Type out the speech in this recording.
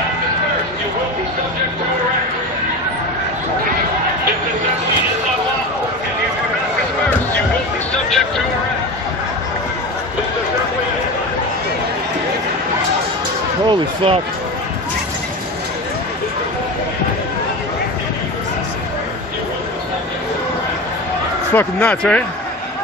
You will be subject to arrest. This assembly is unlawful. If you do not disperse, you will be subject to arrest. This assembly is Holy fuck. It's fucking nuts, right?